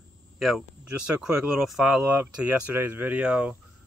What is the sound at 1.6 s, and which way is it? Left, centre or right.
Speech, centre.